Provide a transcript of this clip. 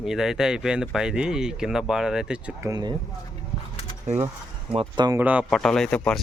ఇదైతే అయిపోయింది పైది. ఈ కింద బార్డర్ అయితే చుట్టూ ఉంది. ఇదిగో మొత్తం కూడా పట్టాలు అయితే.